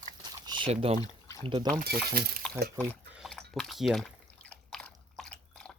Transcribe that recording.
Ще дам. Додам потім, хай поп'є.